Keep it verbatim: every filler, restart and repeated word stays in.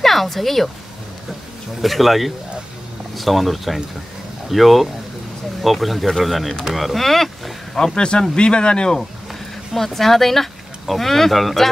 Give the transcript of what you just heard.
आउँछ कि यो? यसको लागि सामानहरू चाहिन्छ। यो अपरेसन थिएटर जाने बिमार हो। अपरेसन बीमा जाने हो। म चाहँदैन। Operation theatre.